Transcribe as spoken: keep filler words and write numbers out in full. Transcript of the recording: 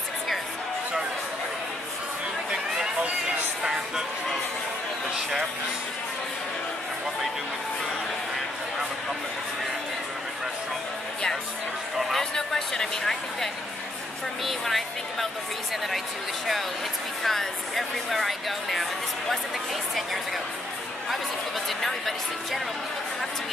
Six years. So, do you think that both the standards of the chefs and what they do with food and how the public has reacted to them in restaurants Yes. has, has gone up? There's no question. I mean, I think that for me, when I think about the reason that I do the show, it's because everywhere I go now, and this wasn't the case ten years ago. Obviously, people didn't know me, but just in general, people come up to me.